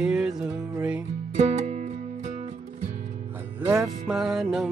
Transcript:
Hear the rain. I left my number.